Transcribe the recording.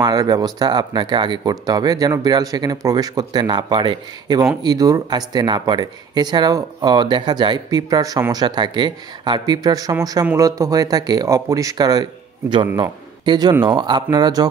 মারার ব্যবস্থা আপনাকে আগে করতে হবে, যেন বিড়াল সেখানে প্রবেশ করতে না পারে এবং ইঁদুর আসতে না পারে। এছাড়াও দেখা যায় পিঁপড়ার সমস্যা থাকে, আর পিঁপড়ার সমস্যা মূলত হয়ে থাকে অপরিষ্কারের জন্য। এজন্য আপনারা